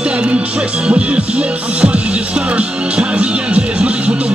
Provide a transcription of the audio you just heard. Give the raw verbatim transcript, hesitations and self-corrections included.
Stabbing tricks with loose lips. I'm slightly disturbed. Pazienza is nice with the.